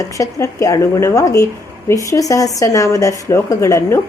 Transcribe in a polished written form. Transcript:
ನಕ್ಷತ್ರಕ್ಕೆ ಅನುಗುಣವಾಗಿ ವಿಷ್ಣು ಸಹಸ್ರನಾಮದ ಶ್ಲೋಕಗಳನ್ನು.